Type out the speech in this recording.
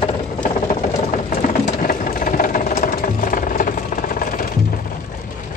(no speech)